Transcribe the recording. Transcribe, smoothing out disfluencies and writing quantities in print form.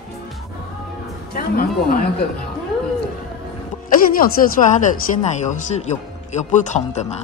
这样芒果好像更好，对不对？而且你有吃得出来它的鲜奶油是有不同的吗？